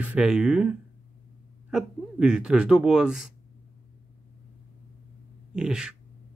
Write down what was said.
Fejű, hát üdítős doboz, és